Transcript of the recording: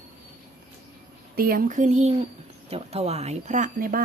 เตรียมขึ้นหิ้งจะถวายพระในบ้าน